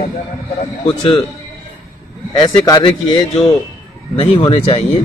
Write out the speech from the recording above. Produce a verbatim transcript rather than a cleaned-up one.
कुछ ऐसे कार्य किए जो नहीं होने चाहिए।